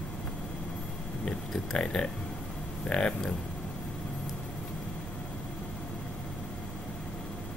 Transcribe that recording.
ເນັດຄືໄກແທ້ ແປັບໜຶ່ງ.